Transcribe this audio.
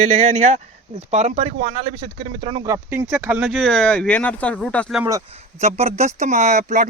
आहे. आणि ह्या पारंपरिक वाणाला बी शेतकरी मित्रांनो, ग्राफ्टिंगच्या खालनं जे VNRचा रूट असल्यामुळं जबरदस्त प्लॉट.